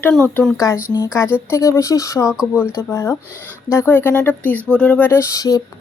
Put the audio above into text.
একটা নতুন কাজ নিয়ে, কাজের থেকে বেশি শখ বলতে পারো। দেখো এখানে একটা পিসবোর্ডের উপরে শেপ।